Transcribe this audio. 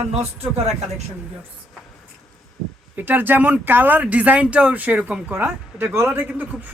নষ্ট করা collection viewers. এটার যেমন কালার, ডিজাইনটাও সেরকম করা। এটা গলাটা কিন্তু খুব।